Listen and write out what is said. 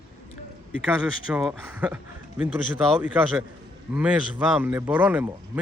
І каже, що він прочитав і каже: ми ж вам не боронимо. Ми